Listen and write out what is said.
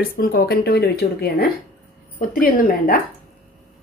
ഒരു spoon coconut oil ഒഴിച്ചു കൊടുക്കുകയാണ്. ഒത്തിരിയൊന്നും വേണ്ട.